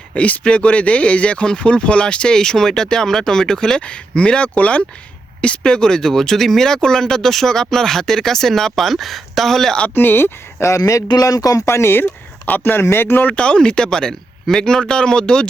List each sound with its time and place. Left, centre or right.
0.4 s speech: left
5.4 s speech: centre
9.9 s speech: left
10.6 s speech: left
11.5 s speech: left
12.5 s speech: left
12.8 s speech: left
13.3 s speech: left